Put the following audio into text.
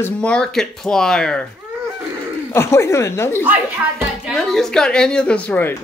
Markiplier. Oh, wait a minute. None of you, I had that down. None of you's got any of this right.